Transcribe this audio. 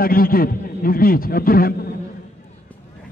अगली गेंद इस बीच अब्दुल।